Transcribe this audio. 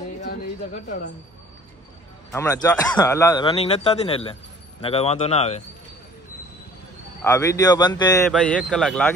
હમણાં હલા રનિંગ નથી થતી ને એટલે, નકર વાંધો ના આવે. આ વિડીયો બનતે ભાઈ 1 કલાક લાગે.